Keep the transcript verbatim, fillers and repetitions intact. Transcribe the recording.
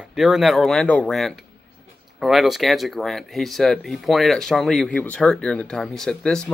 During that Orlando rant, Orlando Skansick rant, he said, he pointed at Sean Lee, he was hurt during the time. He said, this